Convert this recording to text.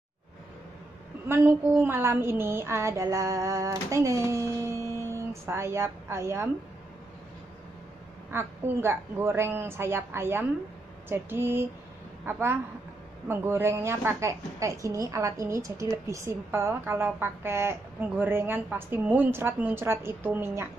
Menuku malam ini adalah teng sayap ayam. Aku nggak goreng sayap ayam, jadi menggorengnya pakai kayak gini alat ini, jadi lebih simpel. Kalau pakai penggorengan pasti muncrat-muncrat itu minyak.